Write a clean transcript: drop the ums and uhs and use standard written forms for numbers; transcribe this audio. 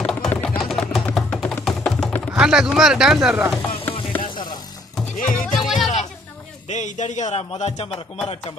ஆண்டா Kumar dance ஆடுறான். டேய் இது அடிக்காதடா, மொத அச்சம் பாரு, குமார் அச்சம்.